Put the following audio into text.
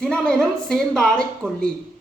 சினமெனும் சேர்ந்தாரை கொல்லி.